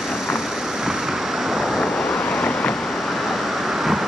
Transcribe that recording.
(no speech)